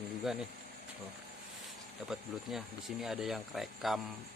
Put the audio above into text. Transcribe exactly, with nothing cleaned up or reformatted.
Juga nih. Tuh, dapat belutnya. Di sini ada yang kerekam.